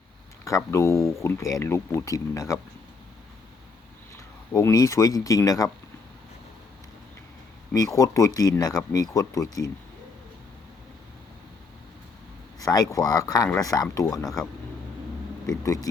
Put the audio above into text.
ครับดูขุนแผนหลวงปู่ทิมนะครับ องค์นี้สวยจริง ๆนะครับ มีโคดตัวจีนนะครับ มีโคดตัวจีน ซ้ายขวาข้างละ3ตัวนะครับ เป็นตัวจีน